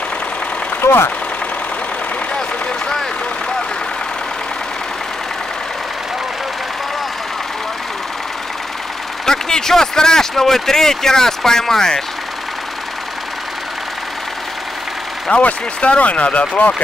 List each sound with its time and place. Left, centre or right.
0.7 s engine: left
9.2 s speech: centre
15.4 s speech: left